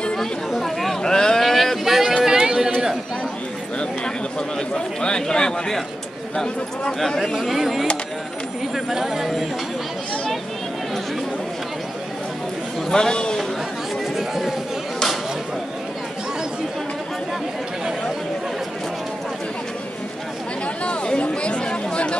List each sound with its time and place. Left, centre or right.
0.6 s chatter: centre
1.0 s vehicle: left
1.4 s vehicle: centre
2.2 s chatter: centre
4.6 s a man's voice: left
7.2 s speech: centre
12.9 s a man's voice: left
14.1 s chatter: centre
20.6 s speech: left